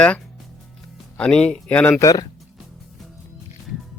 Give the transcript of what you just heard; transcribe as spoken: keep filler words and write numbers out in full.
आणि यानंतर.